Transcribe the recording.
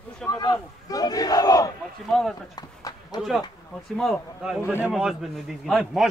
Slušaj me vamo. Maksimala, znači. Hoća, maksimala. Daj, ovde nema ozbiljno da izginemo. Može.